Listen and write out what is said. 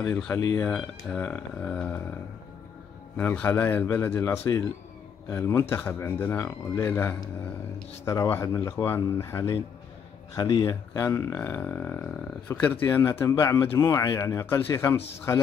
هذه الخلية من الخلايا البلدي الأصيل المنتخب عندنا، والليلة اشترى واحد من الإخوان من النحالين خلية. كان فكرتي أنها تنباع مجموعة، يعني أقل شيء 5 خلايا.